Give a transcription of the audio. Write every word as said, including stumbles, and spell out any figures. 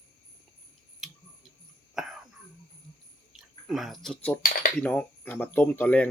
มาสดๆพี่น้องมาต้มตอนแรง